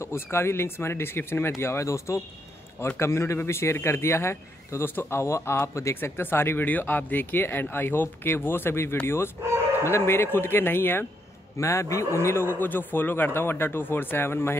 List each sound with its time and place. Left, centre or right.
0.0 s a man's voice: left
11.5 s a man's voice: left